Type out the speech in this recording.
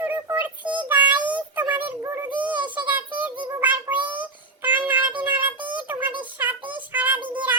শুরু করছি গাইস। তোমাদের গুরুজি এসে গেছে জিবু বার করে কান নাড়াতে নাড়াতে তোমাদের সাথে সারাদিনের।